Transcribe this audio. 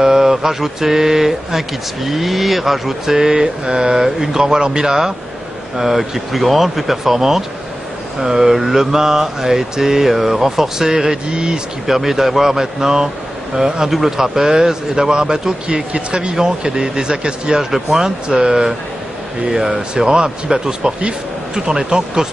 Rajouter un kit spi, rajouter une grand voile en bilard qui est plus grande, plus performante. Le mât a été renforcé, raidi, ce qui permet d'avoir maintenant un double trapèze et d'avoir un bateau qui est très vivant, qui a des accastillages de pointe. Et c'est vraiment un petit bateau sportif, tout en étant costaud.